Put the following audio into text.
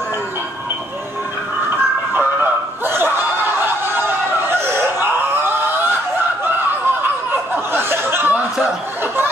One, two.